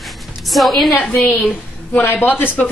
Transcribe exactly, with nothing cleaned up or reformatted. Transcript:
So in that vein, when I bought this book